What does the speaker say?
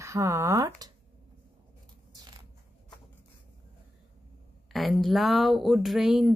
Heart, and love would rain.